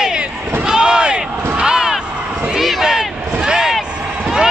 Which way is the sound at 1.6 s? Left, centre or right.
Centre.